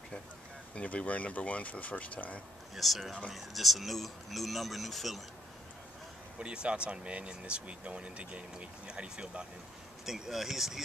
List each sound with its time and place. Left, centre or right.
0.7 s speech: left
2.7 s speech: centre
6.4 s speech: right
10.0 s speech: centre